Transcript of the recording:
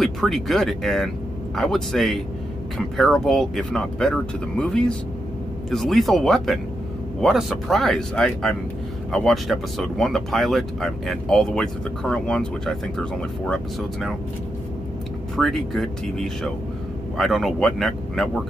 Pretty good, and I would say comparable, if not better, to the movies, is Lethal Weapon. What a surprise. I watched episode 1, the pilot, and all the way through the current ones, which I think there's only 4 episodes now. Pretty good TV show. I don't know what network.